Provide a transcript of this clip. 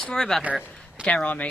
Story about her. Camera on me.